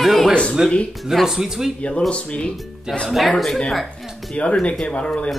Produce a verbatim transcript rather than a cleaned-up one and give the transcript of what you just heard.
Little, wait, Sweetie. Little, little Sweet Sweet? Yeah, Little Sweetie. That's one of her nickname. Sweetheart, yeah. The other nickname I don't really understand.